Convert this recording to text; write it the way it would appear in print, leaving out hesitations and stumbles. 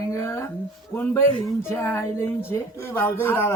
कोण बाई इंचे आईला इंचे? तुझी भावजाई दादा.